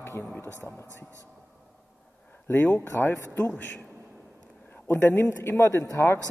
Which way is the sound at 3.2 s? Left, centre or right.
Left.